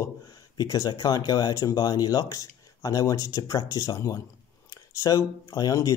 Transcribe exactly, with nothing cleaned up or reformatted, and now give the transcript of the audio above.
Because I can't go out and buy any locks and I wanted to practice on one. So I undid.